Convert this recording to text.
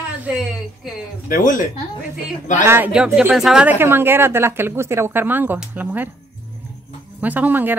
De que... ¿De hule? Sí. Ah, yo pensaba de que mangueras de las que les gusta ir a buscar mango, la mujer. Esas son mangueras.